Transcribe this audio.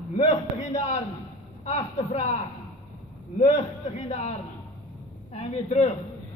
Luchtig in de armen. Achtervragen. Luchtig in de armen. En weer terug.